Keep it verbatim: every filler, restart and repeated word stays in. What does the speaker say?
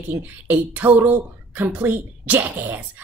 A total, complete jackass.